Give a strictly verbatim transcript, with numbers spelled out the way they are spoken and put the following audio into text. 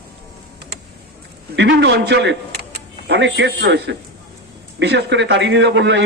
বিভিন্ন অঞ্চলে অনেক কেস রয়েছে, বিশেষ করে তারিণীদা বলল।